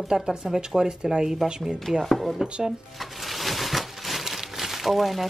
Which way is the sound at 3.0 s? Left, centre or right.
Centre.